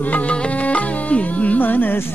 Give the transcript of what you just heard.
N മനസ്സ്.